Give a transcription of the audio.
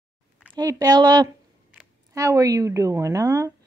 Hey, Bella. How are you doing, huh?